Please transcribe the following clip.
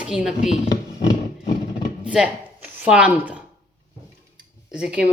Напій. Це фанта, з якими.